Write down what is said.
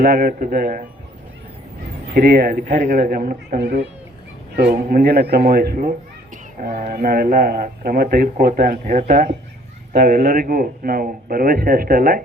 ಜಿಲ್ಲಾಡಳಿತದ ಹಿರಿಯ ಅಧಿಕಾರಿಗಳ ಗಮನಕ್ಕೆ ತಂದು, ಸೊ ಮುಂದಿನ ಕ್ರಮ ವಹಿಸಲು ನಾವೆಲ್ಲ ಕ್ರಮ ತೆಗೆದುಕೊಳ್ತಾ ಅಂತ ಹೇಳ್ತಾ, ತಾವೆಲ್ಲರಿಗೂ ನಾವು ಭರವಸೆ ಅಷ್ಟೇ ಅಲ್ಲ.